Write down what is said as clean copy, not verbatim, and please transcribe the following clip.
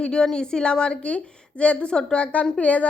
Video নিয়েছিলাম আর কি, যেহেতু ছোট্ট একখান পেজ।